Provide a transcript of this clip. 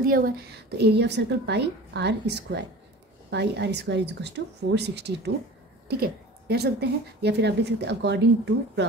दिया हुआ है, तो area of circle pi r square, pi r square is equals to 462, ठीक है, कर सकते हैं। या फिर आप लिख सकते हैं अकॉर्डिंग टू।